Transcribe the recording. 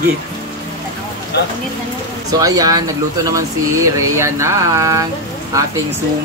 So ayan, nagluto naman si Rhea ng ating suman.